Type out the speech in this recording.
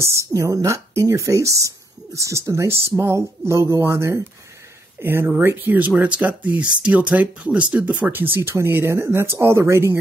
You know, not in your face. It's just a nice small logo on there. And right here's where it's got the steel type listed, the 14C28N, and that's all the writing you're